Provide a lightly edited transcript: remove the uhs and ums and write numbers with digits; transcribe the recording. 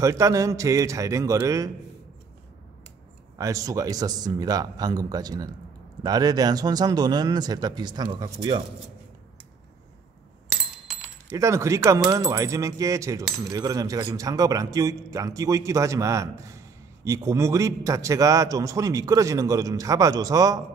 절단은 제일 잘 된 거를 알 수가 있었습니다. 방금까지는. 날에 대한 손상도는 셋 다 비슷한 것 같고요. 일단은 그립감은 와이즈맨 게 제일 좋습니다. 왜 그러냐면 제가 지금 장갑을 안 끼고 있기도 하지만 이 고무 그립 자체가 좀 손이 미끄러지는 거를 좀 잡아줘서.